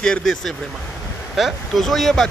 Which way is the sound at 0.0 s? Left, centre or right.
Centre.